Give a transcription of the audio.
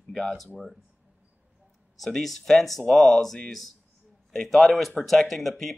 God's word. So these fence laws, they thought it was protecting the people.